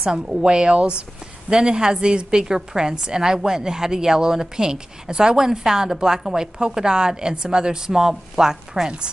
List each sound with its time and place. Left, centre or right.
0.1 s a woman's voice: centre